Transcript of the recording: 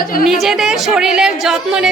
নিজেদের শরীরের যত্ন।